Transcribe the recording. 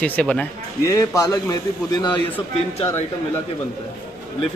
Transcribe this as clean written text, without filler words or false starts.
चीज़ से बना है? ये पालक, मेथी, पुदीना, ये सब 3-4 आइटम मिला के बनता है।